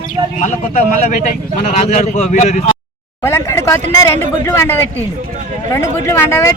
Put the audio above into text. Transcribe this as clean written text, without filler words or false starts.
మళ్ళీ కొత్త మళ్ళీ పెట్టాయి మన రాజుగారు వీడియో. పొలం కాడికి పోతున్నా, రెండు గుడ్లు వండబెట్టిండు. రెండు గుడ్లు వండబెట్టి.